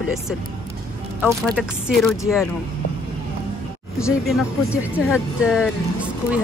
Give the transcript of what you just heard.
العسل أو في هذاك ال sirop ديالهم. جايبين اخوتي حتى هاد البسكوي.